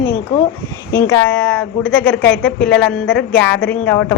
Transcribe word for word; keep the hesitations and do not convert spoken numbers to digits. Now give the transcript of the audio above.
Ink ఇంకా గుడి దగ్గరికి అయితే పిల్లలందరూ గ్యాదరింగ్ అవ్వటం.